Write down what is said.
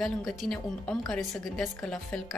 Lângă tine un om care să gândească la fel ca